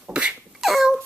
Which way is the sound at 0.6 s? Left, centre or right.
Centre.